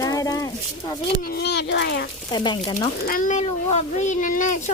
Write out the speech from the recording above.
ได้ได้ ขอพี่นันเน่ด้วยอ่ะ แต่แบ่งกันเนาะ มันไม่รู้ว่าพี่นันเน่ช